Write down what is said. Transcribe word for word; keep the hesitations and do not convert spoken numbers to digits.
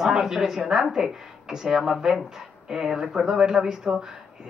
Impresionante que se llama Vent. Eh, recuerdo haberla visto.